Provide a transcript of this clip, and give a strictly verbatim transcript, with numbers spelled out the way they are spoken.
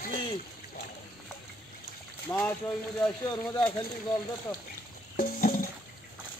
কি মাছ ওই মধ্যে আসে, ওর মধ্যে এখান থেকে জল তো।